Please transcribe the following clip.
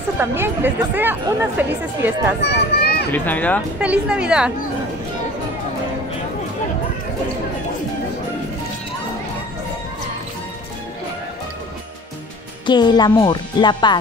También les desea unas felices fiestas. ¡Feliz Navidad! ¡Feliz Navidad! Que el amor, la paz.